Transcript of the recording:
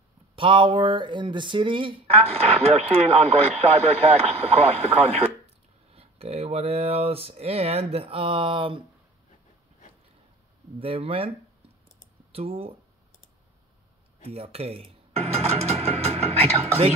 Power in the city. We are seeing ongoing cyber attacks across the country. Okay, what else? And they went to, yeah, okay. I don't believe.